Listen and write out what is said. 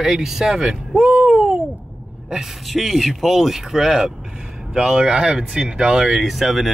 $1.87. Woo! That's cheap. Holy crap. Dollar. I haven't seen $1.87 in